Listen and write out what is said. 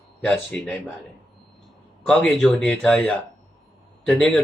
ရရှိနိုင်ပါတယ်။ကောင်းကင်ဂြိုဟ်အနေထားအရတနင်္ဂ